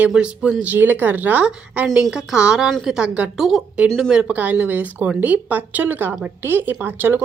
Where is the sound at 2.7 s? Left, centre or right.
Centre.